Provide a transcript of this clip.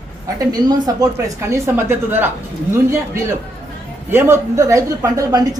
అంటే minimum support price, కనీస మద్దతు ధర నూనె బిలో ఏమవుతుందో రైతులు పంటలు పండించిన.